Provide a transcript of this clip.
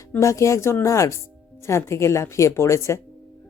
বাকি একজন নার্স ছাদ থেকে লাফিয়ে পড়েছে।